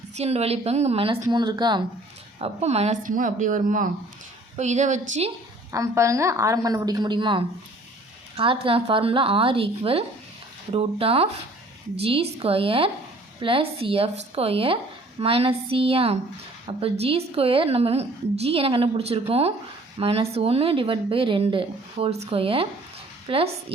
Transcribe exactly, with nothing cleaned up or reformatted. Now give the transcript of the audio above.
சின்னோட value பாருங்க, இங்கே minus மூணு இருக்கா? அப்போ மைனஸ் மூணு அப்படி வருமா? இப்போ இதை வச்சு நம்ம பாருங்கள், ஆரம் கண்டுபிடிக்க முடியுமா? ஆர்க்கான formula R equal root of G square plus F square minus சியா? அப்போ ஜி ஸ்கொயர், நம்ம ஜி என்ன கண்டுபிடிச்சிருக்கோம்? மைனஸ் ஒன்று டிவைட் பை ரெண்டு whole square plus.